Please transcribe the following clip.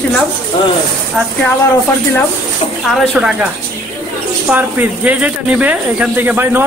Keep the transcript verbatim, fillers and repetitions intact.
দিলাম, আজকে আবার অফার দিলাম আড়াইশো টাকা পার পিস, যে যেটা নিবে এখান থেকে ভাই।